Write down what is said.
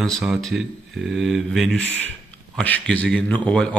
Saati Venüs aşk gezegenini oval.